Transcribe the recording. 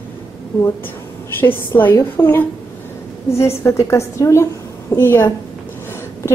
Вот, 6 слоев у меня здесь в этой кастрюле. И я